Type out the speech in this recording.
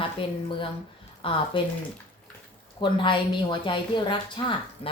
เป็นเมือง เป็น คนไทยมีหัวใจที่รักชาตินะ